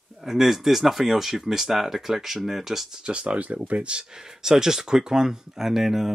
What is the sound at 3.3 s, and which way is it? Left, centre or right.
Speech, right.